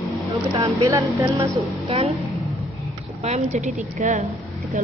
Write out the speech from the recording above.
Lalu kita ambil dan masukkan supaya menjadi tiga.